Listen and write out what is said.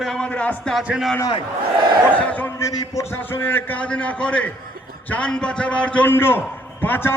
আমাদের আস্থা আছে না নাই? প্রশাসন যদি প্রশাসনের কাজ না করে, যান বাঁচাবার জন্য বাঁচা।